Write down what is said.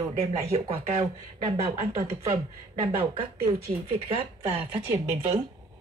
Đem lại hiệu quả cao, đảm bảo an toàn thực phẩm, đảm bảo các tiêu chí VietGAP và phát triển bền vững.